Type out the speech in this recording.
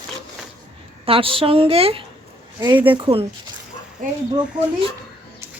তার সঙ্গে এই দেখুন এই ব্রোকলি।